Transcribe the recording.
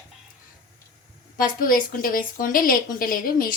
పసుపు వేసుకుంటే వేసుకోండి, లేకుంటే లేదు, మీ.